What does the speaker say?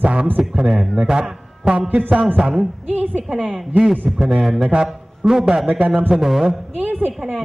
30 คะแนนนะครับ ความคิดสร้างสรรค์ 20 คะแนน 20 คะแนนนะครับ รูปแบบในการนำเสนอ 20 คะแนน